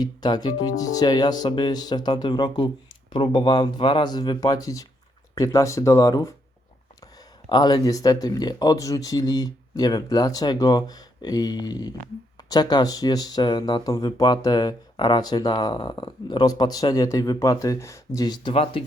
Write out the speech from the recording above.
I tak, jak widzicie, ja sobie jeszcze w tamtym roku próbowałem dwa razy wypłacić 15 dolarów, ale niestety mnie odrzucili, nie wiem dlaczego, i czekasz jeszcze na tą wypłatę, a raczej na rozpatrzenie tej wypłaty gdzieś 2 tygodnie.